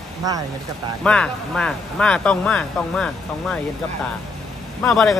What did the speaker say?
มาเห็นกับตา มา มา มา ต้องมา ต้องมา ต้องมาเห็นกับตา มาบ่ได้ก็